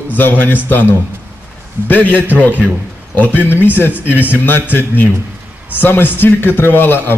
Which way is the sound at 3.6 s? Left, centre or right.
Left.